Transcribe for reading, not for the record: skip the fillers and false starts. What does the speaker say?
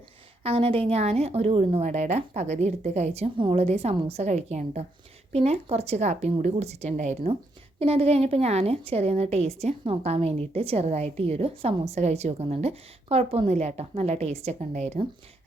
അങ്ങനെ ദേ ഞാൻ ഒരു ഉഴുന്നുവടയുടെ പകുതി എടുത്ത് കഴിച്ചു. മോളതേ സമൂസ കഴിക്കുകയാണ് കേട്ടോ. പിന്നെ കുറച്ച് കാപ്പിയും കൂടി കുടിച്ചിട്ടുണ്ടായിരുന്നു. പിന്നെ അത് കഴിഞ്ഞപ്പോൾ ഞാൻ ചെറിയൊന്ന് ടേസ്റ്റ് നോക്കാൻ വേണ്ടിയിട്ട് ചെറുതായിട്ട് ഈ ഒരു സമൂസ കഴിച്ച് നോക്കുന്നുണ്ട്. കുഴപ്പമൊന്നുമില്ല കേട്ടോ, നല്ല ടേസ്റ്റൊക്കെ ഉണ്ടായിരുന്നു.